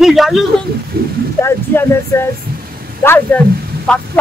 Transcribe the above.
If you are using GNSS, that is the particular.